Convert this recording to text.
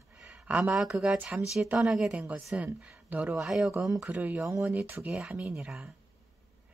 아마 그가 잠시 떠나게 된 것은 너로 하여금 그를 영원히 두게 함이니라.